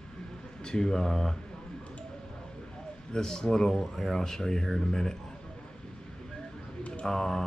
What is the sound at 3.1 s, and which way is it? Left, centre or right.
Speech, centre.